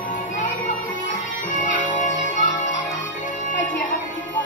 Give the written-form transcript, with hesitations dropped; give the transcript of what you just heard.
Mary Poppins will be cat. She's gone forever. My dear, how could you